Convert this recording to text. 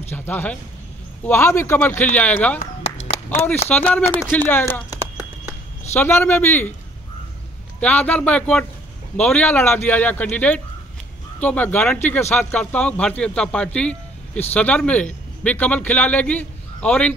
ज़्यादा है, वहाँ भी कमल खिल जाएगा और इस सदर में भी खिल जाएगा। सदर में भी यहाँ अदर बैकवर्ड मौर्य लड़ा दिया जाए कैंडिडेट, तो मैं गारंटी के साथ करता हूँ भारतीय जनता पार्टी इस सदर में भी कमल खिला लेगी। और इन।